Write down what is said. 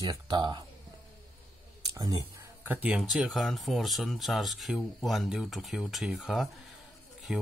Ziak ta ani. Khatiang chiah khan force on charge Q1 due to Q3 kha. Q.